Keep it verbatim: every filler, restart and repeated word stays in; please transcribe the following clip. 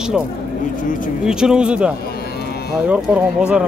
Qishloq. Uch uch. Uychini o'zida. Ha, Yorqo'rg'on bozori.